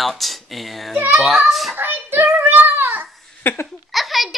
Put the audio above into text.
Out and bought.